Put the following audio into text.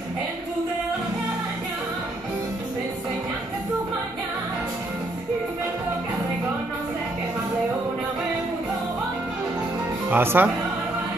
En tu tela de araña, me enseñaste tus mañas y me toca reconocer que más de una me gustó. Pasa.